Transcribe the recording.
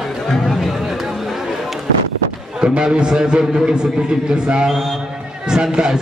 Kembali Saiful mungkin sedikit kesal, santai.